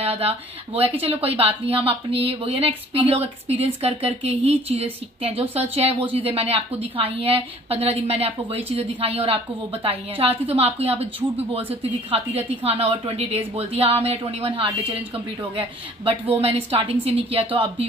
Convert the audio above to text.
ज़्यादा वो है कि चलो कोई बात नहीं, हम अपनी वो है ना एक्सपीरियंस, लोग एक्सपीरियंस कर करके ही चीज़ें सीखते हैं। जो सच है वो चीज़ें मैंने आपको दिखाई हैं, 15 दिन मैंने आपको वही चीज़ें दिखाई हैं और आपको वो बताई हैं। चाहती तो मैं आपको यहाँ पर झूठ भी बोल सकती थी, खाती रहती खाना और 20 डेज बोलती हाँ मेरा 21 hard day challenge complete हो गया, बट वो मैंने स्टार्टिंग से नहीं किया तो अब भी।